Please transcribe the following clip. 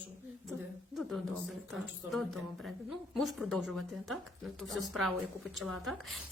Що буде То добре, так, то добре. Ну, можеш продовжувати, так? Ту всю справу, яку почала, так?